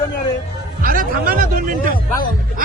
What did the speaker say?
अरे थांबा ना 2 मिनिटं.